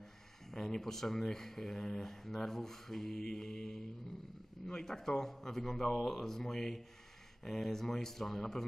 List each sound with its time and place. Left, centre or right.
0.5 s speech: centre
4.8 s speech: centre